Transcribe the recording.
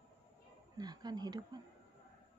Nah kan hidup kan.